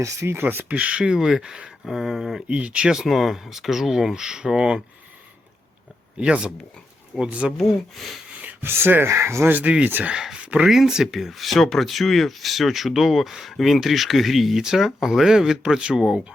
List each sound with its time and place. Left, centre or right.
0.0 s speech: right
0.3 s speech: right
0.7 s speech: right
1.8 s speech: centre
2.5 s speech: right
3.1 s speech: centre
6.1 s speech: centre
7.5 s speech: centre
8.3 s a sound: right
8.6 s speech: right
9.0 s speech: right
9.5 s speech: right
10.3 s a sound: right
10.6 s speech: centre